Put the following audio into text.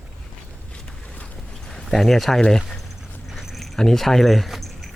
แต่อันเนี้ยใช่เลย อันนี้ใช่เลย